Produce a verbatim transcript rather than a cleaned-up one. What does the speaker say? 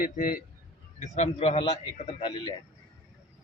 येथे विश्रामगृहाला एकत्र झालेले आहेत.